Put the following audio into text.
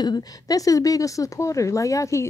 That's his biggest supporter. Like, y'all keep